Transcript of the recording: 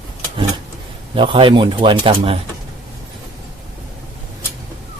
แล้วค่อยหมุนทวนกลับมา